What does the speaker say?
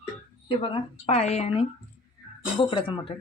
हे बघा, पाय आणि बोकडाचं मटण.